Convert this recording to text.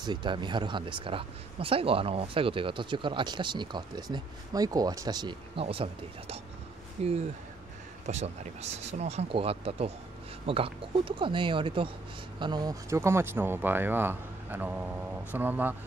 続いた三春藩ですから、最後は最後というか途中から秋田市に変わってですね、以降は秋田市が治めていたという場所になります。その藩校があったと、学校とかね、割と城下町の場合はそのまま。